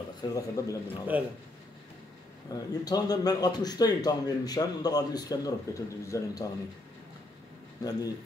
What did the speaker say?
Xırda-xırda belə binalar. Bəli. İmtahanda mən 63-də imtahan vermişəm. Bunda Adil İskəndərov götürdü bizdən imtahanı. Nədir?